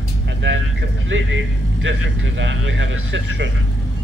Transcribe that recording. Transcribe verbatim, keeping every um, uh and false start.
And then completely different to that, we have a Citroen.